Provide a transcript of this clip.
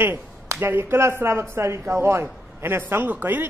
જ્યારે એકલા શ્રાવક શ્રાવિકા હોય એને સંઘ કઈ રીતે?